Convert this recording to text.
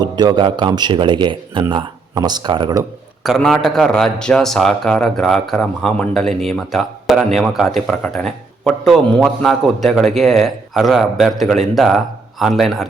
ಉದ್ಯೋಗಾಕಾಂಕ್ಷಿಗಳಿಗೆ ನನ್ನ ನಮಸ್ಕಾರಗಳು. ಕರ್ನಾಟಕ ರಾಜ್ಯ ಸಹಕಾರ ಗ್ರಾಹಕರ ಮಹಾಮಂಡಳಿ ನಿಯಮಿತ ನೇಮಕಾತಿ ಪ್ರಕಟಣೆ. ಒಟ್ಟು 34 ಹುದ್ದೆಗಳಿಗೆ ಅರ್ಹ ಅಭ್ಯರ್ಥಿಗಳಿಂದ ಆನ್ಲೈನ್.